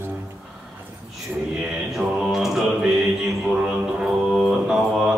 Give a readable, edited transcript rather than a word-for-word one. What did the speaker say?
ཆོས་དབྱིངས་ཕྱོགས་ལྷུང་བྲལ་བའི་དཀྱིལ་འཁོར་དུ། སྣང་བ།